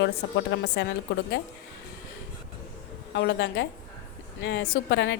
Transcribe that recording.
சப்போர்ட்டை நம்ம சேனலுக்கு கொடுங்க. அவ்வளோதாங்க, சூப்பரான.